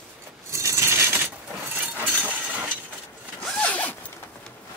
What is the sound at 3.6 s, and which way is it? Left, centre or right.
Zipper, centre.